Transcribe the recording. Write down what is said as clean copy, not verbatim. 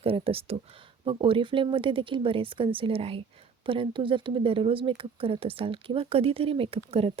करत असतो. मग ओरिफ्लेममध्ये देखील बरेच कन्सिलर आहे, परंतु जर तुम्ही दररोज मेकअप करत असाल किंवा कधीतरी मेकअप करत.